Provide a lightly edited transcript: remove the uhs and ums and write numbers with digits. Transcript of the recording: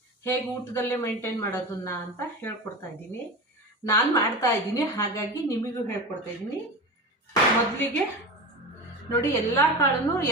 ಹೇಗೆ ಊಟದಲ್ಲೇ ಮೇಂಟೈನ್ ಮಾಡೋದನ್ನ ಅಂತ ಹೇಳ್ಕೊಡ್ತಾ ಇದ್ದೀನಿ. ನಾನು ಮಾಡ್ತಾ ಇದ್ದೀನಿ, ಹಾಗಾಗಿ ನಿಮಗೂ ಹೇಳ್ಕೊಡ್ತಾ ಇದ್ದೀನಿ. ಮೊದಲಿಗೆ ನೋಡಿ, ಎಲ್ಲ ಕಾಳನ್ನು.